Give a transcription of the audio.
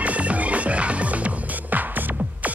(no speech)